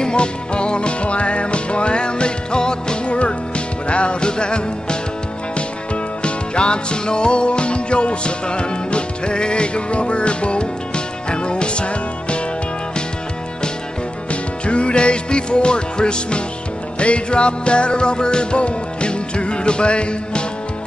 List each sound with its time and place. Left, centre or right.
0.0 s music: left
3.2 s music: left
6.2 s music: left
14.3 s music: left